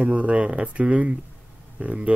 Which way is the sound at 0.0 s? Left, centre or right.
Right.